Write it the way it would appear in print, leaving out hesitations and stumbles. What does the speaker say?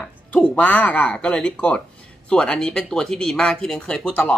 ถูกมากอ่ะ ก็เลยรีบกด ส่วนอันนี้เป็นตัวที่ดีมากที่เล้งเคยพูดตลอด